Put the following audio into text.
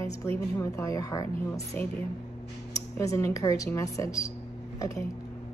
Believe in him with all your heart and he will save you. It was an encouraging message. Okay.